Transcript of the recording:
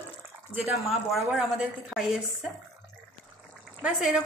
যেটা মা বরাবর আমাদেরকে খাইয়ে এসছে। ব্যাস এরকম।